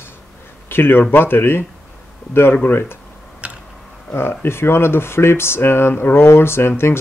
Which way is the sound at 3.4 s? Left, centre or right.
Centre.